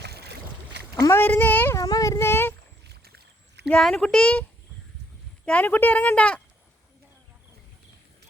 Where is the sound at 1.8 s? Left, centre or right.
Left.